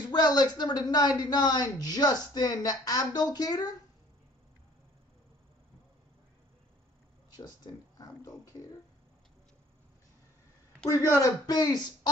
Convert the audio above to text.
Relics number to 99, Justin Abdelkader. Justin Abdelkader. We've got a base